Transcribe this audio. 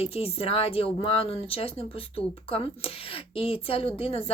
Якійсь зраді, обману, нечесним поступкам. І ця людина.